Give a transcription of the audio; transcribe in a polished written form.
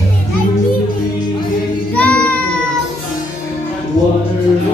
I did it. Go! Water.